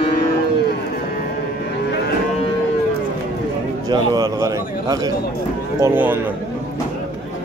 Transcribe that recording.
Jonivorni qarang, haqiqiy polvonni.